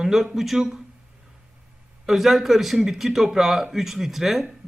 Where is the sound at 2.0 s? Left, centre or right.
Centre.